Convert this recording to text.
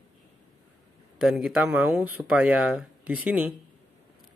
Dan kita mau supaya di sini.